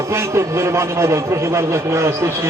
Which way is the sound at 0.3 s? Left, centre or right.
Right.